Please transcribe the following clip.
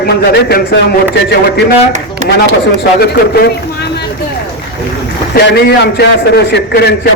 आगमन झाले, त्यांचं मोर्चाच्या वतीनं मनापासून स्वागत करतो. त्यांनी आमच्या सर्व शेतकऱ्यांच्या.